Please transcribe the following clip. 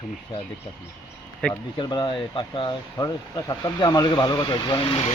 সমস্যা দেখতেছি না। আর বিকেলবেলা এই 5টা 7:30 7টার দিয়ে আমার লোকে ভালো কথা হয়েছে।